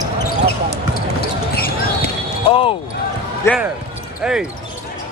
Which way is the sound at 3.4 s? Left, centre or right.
Centre.